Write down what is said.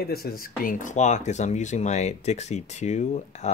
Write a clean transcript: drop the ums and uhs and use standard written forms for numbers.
This is being clocked is I'm using my Dixie 2.